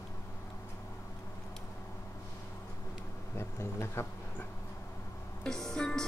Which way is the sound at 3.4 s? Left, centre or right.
Left.